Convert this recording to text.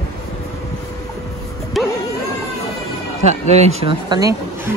さあ、どれにしますかね。